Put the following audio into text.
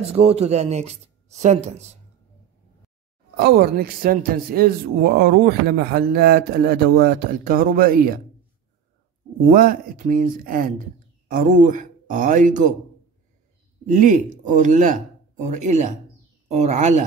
Let's go to the next sentence. Our next sentence is وأروح لمحلات الأدوات الكهربائية. و it means and. أروح I go. لي or لا or إلى or على.